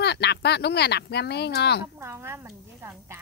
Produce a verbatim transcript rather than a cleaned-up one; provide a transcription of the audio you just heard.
Đập á, đúng ra đập ra mới ngon. Cóc non á mình chỉ cần.